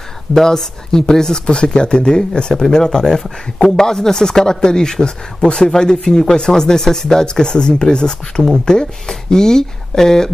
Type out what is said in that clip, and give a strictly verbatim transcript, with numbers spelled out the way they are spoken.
das empresas que você quer atender. Essa é a primeira tarefa. Com base nessas características, você vai definir quais são as necessidades que essas empresas costumam ter e é,